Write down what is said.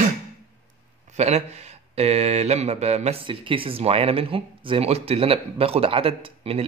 فأنا لما بمثل cases معينة منهم، زي ما قلت، اللي أنا باخد عدد من.